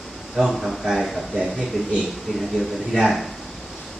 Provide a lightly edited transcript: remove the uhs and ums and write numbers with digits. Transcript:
ต้องทำกายกับใจให้เป็นเอกเป็นอันเดียวกันให้ได้